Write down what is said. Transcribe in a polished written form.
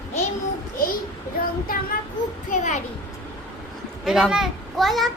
এই রংটা আমার খুব ফেভারিট। এই রং। আমার গোলাপ।